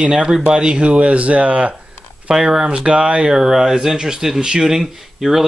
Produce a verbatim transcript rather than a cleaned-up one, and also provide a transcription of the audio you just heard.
And everybody who is a firearms guy or uh, is interested in shooting, you really